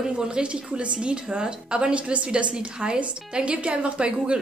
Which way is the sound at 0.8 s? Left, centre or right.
Right.